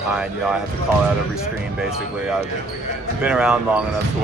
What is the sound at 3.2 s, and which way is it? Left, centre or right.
Speech, centre.